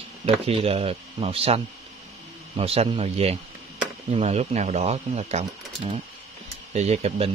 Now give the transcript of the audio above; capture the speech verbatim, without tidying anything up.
Đôi khi là màu xanh, màu xanh, màu vàng, nhưng mà lúc nào đỏ cũng là cộng. Đó. Thì dây kẹp bình.